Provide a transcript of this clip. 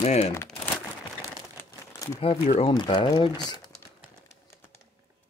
Man, you have your own bags?